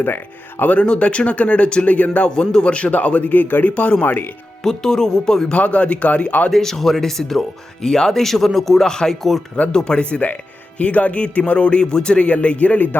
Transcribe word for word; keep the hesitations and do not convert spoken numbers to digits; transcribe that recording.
ಅವರನ್ನು ದಕ್ಷಿಣ ಕನ್ನಡ ಜಿಲ್ಲೆಯಿಂದ ಒಂದು ವರ್ಷದ ಅವಧಿಗೆ ಗಡಿಪಾರು ಮಾಡಿ ಪುತ್ತೂರು ಉಪವಿಭಾಗಾಧಿಕಾರಿ ಆದೇಶ ಹೊರಡಿಸಿದ್ರು. ಈ ಆದೇಶವನ್ನು ಕೂಡ ಹೈಕೋರ್ಟ್ ರದ್ದುಪಡಿಸಿದೆ. ಹೀಗಾಗಿ ತಿಮರೋಡಿ ಉಜಿರೆಯಲ್ಲೇ ಇರಲಿದ್ದಾರೆ.